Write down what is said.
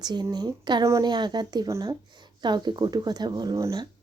জেনে কারো মনে আঘাত দিব না, কাউকে কটু কথা বলবো না।